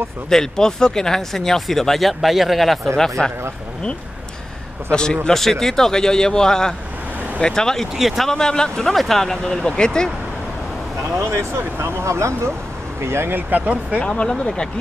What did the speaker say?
Del pozo que nos ha enseñado Ciro. Vaya, vaya regalazo, Rafa. Vaya regalazo, vamos. Los sititos que yo llevo a... Estábamos hablando. ¿Tú no me estabas hablando del boquete? Estábamos hablando de eso, que estábamos hablando que ya en el 14... Estábamos hablando de que aquí